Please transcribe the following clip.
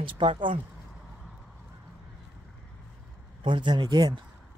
It's back on. But then again,